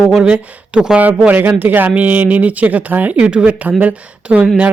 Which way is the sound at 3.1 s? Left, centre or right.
Right.